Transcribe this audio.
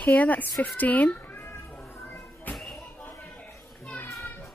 Here, that's 15.